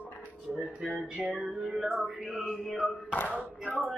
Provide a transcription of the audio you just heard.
تتجلى فيه.